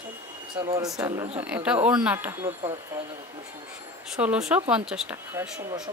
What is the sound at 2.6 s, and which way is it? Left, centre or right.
Speech, right.